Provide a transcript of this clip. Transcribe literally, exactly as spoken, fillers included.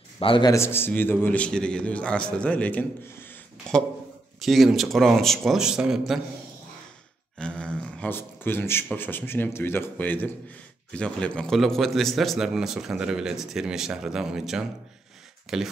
Болгарский video bo'lishi kerak edi o'zi aslida, lekin kelgunimcha qorong'i tushib qoldi. Shu sababdan hozir ko'zim tushib qolib shoshdim, shuni ham bitta video qilib qo'yay deb video qilyapman. Qo'llab-quvvatlaysizlar. Sizlar bilan Surxondaryo viloyati Termiz shahridan Umidjon.